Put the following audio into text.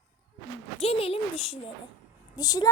Gelelim dişilere. Dişiler.